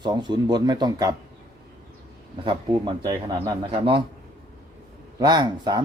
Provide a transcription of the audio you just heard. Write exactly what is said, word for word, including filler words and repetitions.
สองศูนย์บนไม่ต้องกลับ นะครับ ปูมั่นใจขนาดนั้นนะครับเนาะ ล่างสาม